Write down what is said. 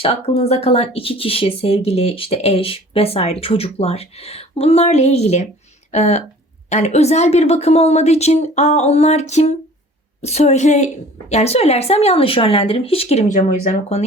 İşte aklınızda kalan iki kişi, sevgili, işte eş vesaire, çocuklar. Bunlarla ilgili yani özel bir bakım olmadığı için onlar kim söyle, yani söylersem yanlış yönlendiririm. Hiç girmeyeceğim o yüzden o konuya.